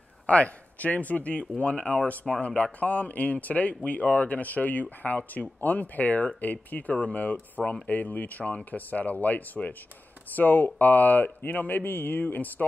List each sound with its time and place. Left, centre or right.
0.3 s speech: left
7.9 s speech: left